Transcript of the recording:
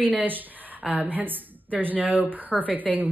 Greenish, hence there's no perfect thing.